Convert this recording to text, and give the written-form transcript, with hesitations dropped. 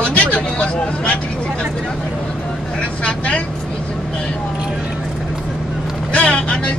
Вот это мост, посмотрите, какой красота неземная. Да, она.